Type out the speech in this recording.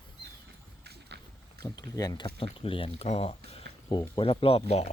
ต้นทุเรียนครับต้นทุเรียนก็ปลูกไว้รอบๆบ่อ